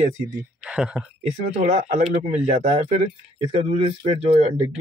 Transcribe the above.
ऐसी थी। इसमें थोड़ा अलग लुक मिल जाता है। फिर इसका दूसरी स्पीड जो डिग्गी।